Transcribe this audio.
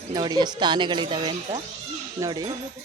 ನೋಡಿ ಎಷ್ಟು ಆನೆಗಳಿದ್ದಾವೆ ಅಂತ ನೋಡಿ.